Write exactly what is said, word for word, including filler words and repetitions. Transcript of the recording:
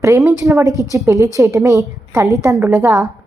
ప్రేమించిన వాడికిచ్చి పెళ్లి చేయటమే తల్లిదండ్రులుగా.